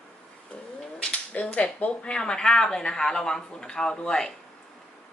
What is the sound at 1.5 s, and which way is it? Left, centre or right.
A woman's voice, left.